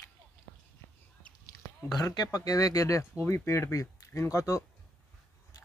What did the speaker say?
घर के पके हुए केले, वो भी पेड़ पे, इनका तो।